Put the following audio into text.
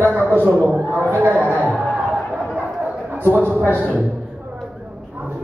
Question, I'll finger your eye. So what's your question?